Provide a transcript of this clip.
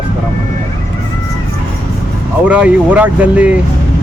ಮಾಡ್ತಾರೆ. ಅವರ ಈ ಹೋರಾಟದಲ್ಲಿ.